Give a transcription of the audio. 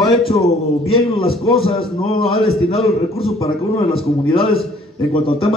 Ha hecho bien las cosas, no ha destinado el recurso para cada una de las comunidades en cuanto al tema.